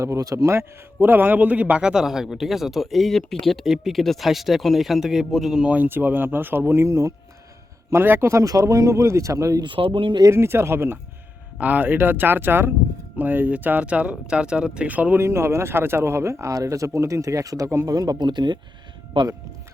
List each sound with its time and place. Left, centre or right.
0.0 s speech: right
1.0 s a man's voice: right; by 5.6 s centre
5.6 s speech: right
7.9 s speech: right
9.6 s speech: right
10.2 s speech: right
15.2 s speech: right
17.9 s speech: right
19.1 s speech: right